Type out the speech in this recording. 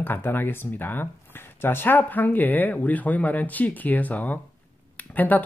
간단하겠습니다. 자, 샵 한 개, 우리 소위 말하는 G키에서.